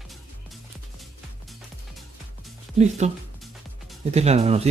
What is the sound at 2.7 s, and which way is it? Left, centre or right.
Speech, right.